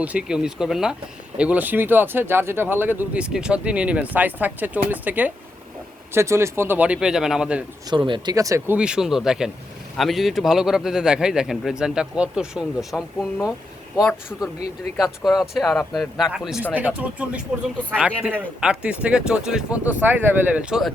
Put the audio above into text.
বলছি, কেউ মিস করবেন না, এগুলো সীমিত আছে। যার যেটা ভালো লাগে দ্রুত স্ক্রিনশট দিয়ে নিয়ে নেবেন। সাইজ থাকছে 40 থেকে 46 পর্যন্ত বডি পেয়ে যাবেন আমাদের শোরুমে, ঠিক আছে? খুবই সুন্দর। দেখেন, আমি যদি একটু ভালো করে আপনাদের দেখাই, দেখেন ডিজাইনটা কত সুন্দর, সম্পূর্ণ পট সুতোর গ্লিটারি কাজ করা আছে, আর আপনার নাকফুল স্টোনের কাজ। 44 পর্যন্ত সাইজ। 38 থেকে 44 পর্যন্ত সাইজ অ্যাভেলেবেল।